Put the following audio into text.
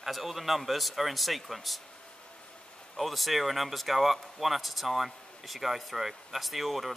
As all the numbers are in sequence. All the serial numbers go up one at a time as you go through. That's the order.